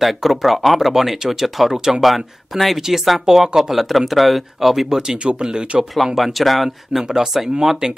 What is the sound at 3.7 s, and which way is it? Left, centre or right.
Speech, centre.